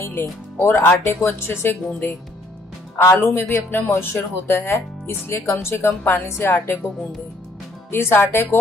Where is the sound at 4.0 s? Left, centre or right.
Left.